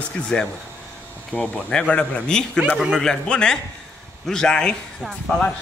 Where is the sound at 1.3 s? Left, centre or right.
Centre.